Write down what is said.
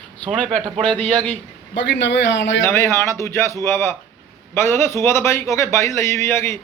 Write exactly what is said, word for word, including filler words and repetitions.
سوہنے پٹھ پڑے دی ہیگی۔ باقی نویں ہان آ یار۔ نویں ہان آ، دوجا سوآ وا۔ باقی دوستو، سوآ تاں بائی کیونکہ بائی لئی وی ہیگی۔